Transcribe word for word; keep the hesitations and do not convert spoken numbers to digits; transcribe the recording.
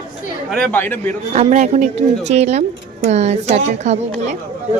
আরে বাইরে বেরো। আমরা এখন একটু নিচে এলাম স্টার্টার খাবো বলে।